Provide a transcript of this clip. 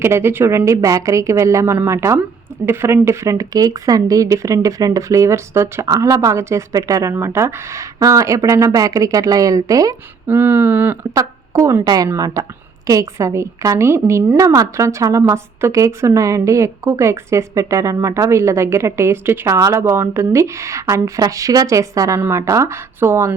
ఇక్కడైతే చూడండి, బేకరీకి వెళ్ళామన్నమాట. Different different cakes అండి, డిఫరెంట్ డిఫరెంట్ ఫ్లేవర్స్తో చాలా బాగా చేసి పెట్టారనమాట. ఎప్పుడైనా బేకరీకి అట్లా వెళ్తే తక్కువ ఉంటాయన్నమాట కేక్స్ అవి. కానీ నిన్న మాత్రం చాలా మస్తు కేక్స్ ఉన్నాయండి. ఎక్కువ కేక్స్ చేసి పెట్టారనమాట. వీళ్ళ దగ్గర టేస్ట్ చాలా బాగుంటుంది అండ్ ఫ్రెష్గా చేస్తారనమాట. సో.